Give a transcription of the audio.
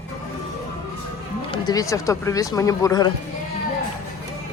Дивіться, хто привіз мені бургери.